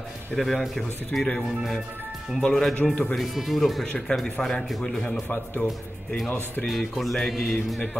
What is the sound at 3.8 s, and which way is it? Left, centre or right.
Speech, centre.